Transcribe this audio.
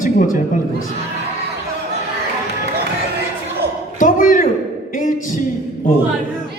친구가 제일 빨리 들었어요. WHO.